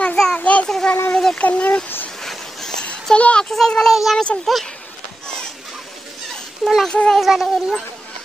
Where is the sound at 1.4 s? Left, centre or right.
Left.